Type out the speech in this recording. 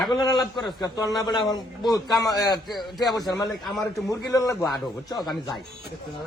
ছাগলের লাভ করস কা? তোর না বেড়া এখন বহুত কাম, টিয়া পয়সার মালিক, আমার একটু মুরগি লোন লাগবো আডো, বুঝছো? আমি যাই।